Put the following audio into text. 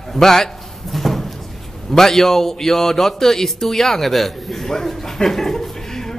But your daughter is too young, kata.